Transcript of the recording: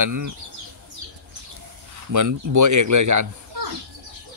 เหมือนบัวเอกเลยอาจารย์